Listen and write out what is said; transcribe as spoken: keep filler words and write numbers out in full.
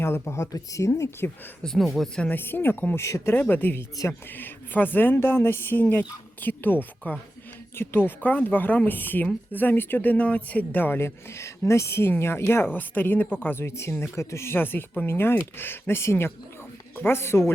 Багато цінників. Знову це насіння, кому ще треба, дивіться. Фазенда насіння тітовка. Тітовка два грами сім замість одинадцяти. Далі. Насіння, я старі не показую цінники, то зараз їх поміняють. Насіння квасоль.